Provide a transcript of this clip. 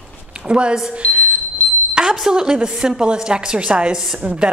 was absolutely the simplest exercise that